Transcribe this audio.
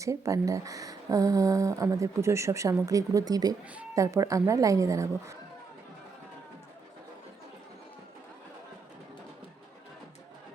পান্ডা আমাদের পুজোর সব সামগ্রীগুলো দিবে, তারপর আমরা লাইনে দাঁড়াবো।